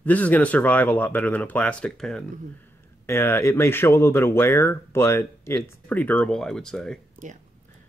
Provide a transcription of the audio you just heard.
This is going to survive a lot better than a plastic pen. It may show a little bit of wear, but it's pretty durable, I would say. Yeah.